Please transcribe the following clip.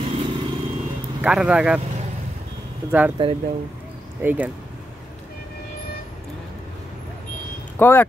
কাটার আঘাত যার তারে দাও, এই গান কও।